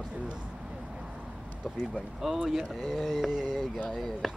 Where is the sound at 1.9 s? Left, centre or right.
Centre.